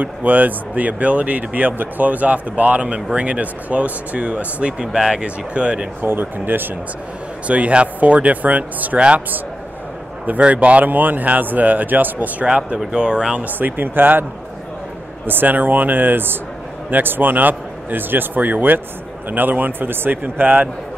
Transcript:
Was the ability to be able to close off the bottom and bring it as close to a sleeping bag as you could in colder conditions. So you have four different straps. The very bottom one has the adjustable strap that would go around the sleeping pad. The center one is, next one up, is just for your width. Another one for the sleeping pad.